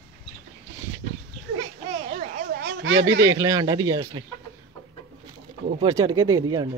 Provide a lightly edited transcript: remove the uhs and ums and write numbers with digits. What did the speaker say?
ये अभी देख लें, अंडा दिया उसने, ऊपर चढ़ के दे दिया अंडा।